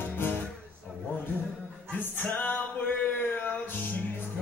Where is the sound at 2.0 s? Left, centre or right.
Left.